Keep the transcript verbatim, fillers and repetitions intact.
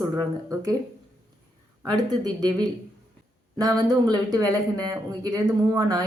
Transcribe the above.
சொல்கிறாங்க. ஓகே, அடுத்து தி டெவில். நான் வந்து உங்களை விட்டு விலகினேன், உங்ககிட்டேருந்து மூவ் ஆன்.